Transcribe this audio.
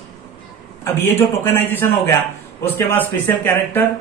अब ये जो टोकनाइजेशन हो गया, उसके बाद स्पेशल कैरेक्टर।